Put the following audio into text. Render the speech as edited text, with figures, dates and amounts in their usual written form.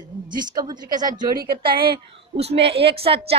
जिस कबूतर के साथ जोड़ी करता है उसमें एक साथ।